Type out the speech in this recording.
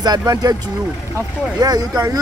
Advantage to you. Of course. Yeah, you can use.